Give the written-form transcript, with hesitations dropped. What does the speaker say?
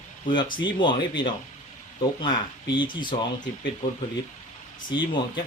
เปลือกสีม่วงนี่พี่น้อง ตกมาปีที่สองที่เป็นผลผลิต สีม่วงจะ